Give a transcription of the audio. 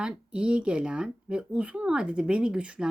İyi gelen ve uzun vadede beni güçlendiren.